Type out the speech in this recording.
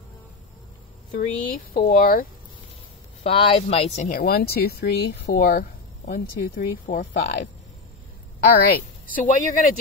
3, 4, 5 mites in here. 1, 2, 3, 4. 1, 2, 3, 4, 5. All right. So what you're going to